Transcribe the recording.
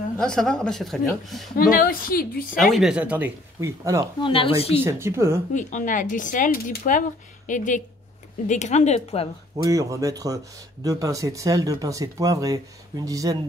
Ah, ça va? Ah bah c'est très bien. Oui. On a aussi du sel. Ah oui, mais attendez. Oui, alors, on va épicer un petit peu. Hein. Oui, on a du sel, du poivre et des grains de poivre. Oui, on va mettre 2 pincées de sel, 2 pincées de poivre et une dizaine.